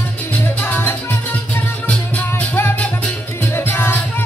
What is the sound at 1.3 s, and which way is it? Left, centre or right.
Music, left.